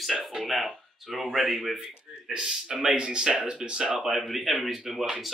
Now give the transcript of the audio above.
Set for now. So we're all ready with this amazing set that's been set up by everybody. Everybody's been working so